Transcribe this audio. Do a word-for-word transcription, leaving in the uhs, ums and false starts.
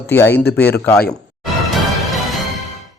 ஐந்து பேர் காயம்.